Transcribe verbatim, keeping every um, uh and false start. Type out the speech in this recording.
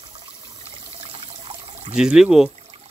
Desligou.